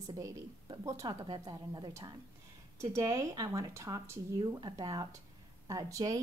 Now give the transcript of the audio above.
A baby, but we'll talk about that another time. Today, I want to talk to you about J.